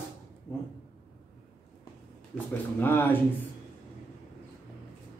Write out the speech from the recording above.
né, dos personagens.